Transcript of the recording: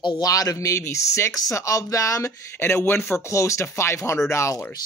A lot of maybe 6 of them, and it went for close to $500.